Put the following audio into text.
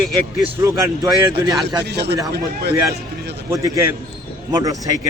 একটি স্লোগান জয়ের জন্য আলহাজ কবির আহমদ ভূঁইয়ার প্রতীকে মোটর সাইকেল।